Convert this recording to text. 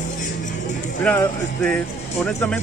Mira, honestamente.